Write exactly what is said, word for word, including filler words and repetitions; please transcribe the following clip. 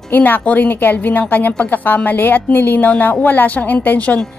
Inako rin ni Kelvin ang kanyang pagkakamali at nilinaw na wala siyang intensyon.